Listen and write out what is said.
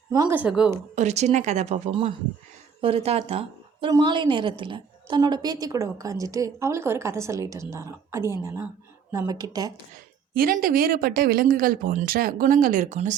வாங்க சகோ, ஒரு சின்ன கதை பார்ப்போமா? ஒரு தாத்தா ஒரு மாலை நேரத்தில் தன்னோட பேத்தி கூட உட்காந்துட்டு அவளுக்கு ஒரு கதை சொல்லிட்டு இருந்தாராம். அது என்னென்னா, நம்மக்கிட்ட இரண்டு வேறுபட்ட விலங்குகள் போன்ற குணங்கள் இருக்கும்னு.